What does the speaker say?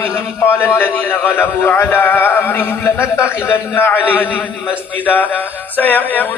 قال الذين غلبوا على أمرهم لنتخذن عليهم مسجدا. سيقول.